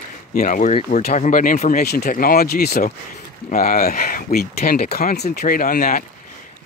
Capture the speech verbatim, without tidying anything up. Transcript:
You know, we're, we're talking about information technology, so uh, we tend to concentrate on that.